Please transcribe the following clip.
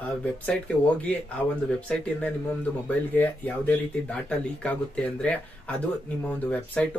ವೆಬ್ಸೈಟ್ಗೆ ಹೋಗಿ ಆ ಒಂದು ವೆಬ್ಸೈಟ್ ಇಂದ ನಿಮ್ಮ ಒಂದು ಮೊಬೈಲ್ಗೆ ಯಾವುದೇ ರೀತಿ ಡಾಟಾ ಲೀಕ್ ಆಗುತ್ತೆ ಅಂದ್ರೆ ಅದು ನಿಮ್ಮ ಒಂದು ವೆಬ್ಸೈಟ್.